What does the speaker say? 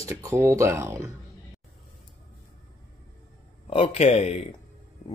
To cool down. Okay.